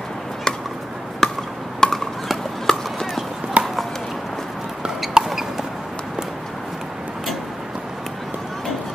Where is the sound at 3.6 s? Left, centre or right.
Right.